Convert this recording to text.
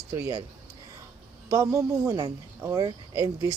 Industrial. Pamumuhunan or